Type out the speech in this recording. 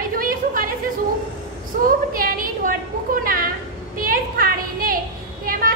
જોઈએ શું કરે છે શુભ. શુભ તેની નોટબુકના પેજ ફાડીને તેમાં.